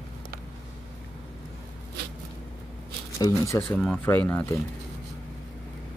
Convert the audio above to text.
Ayun yung isa sa mga fry natin.